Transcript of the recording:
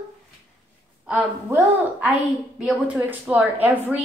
Will I be able to explore every